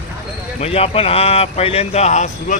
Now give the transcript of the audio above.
म्हणजे आपण हा पहिल्यांदा हा सुरुवात.